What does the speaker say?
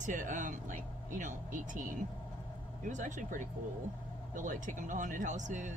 To, like, you know, 18. It was actually pretty cool. They'll, like, take them to haunted houses.